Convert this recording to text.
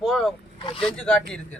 செஞ்சு காட்டியிருக்கிறேன்.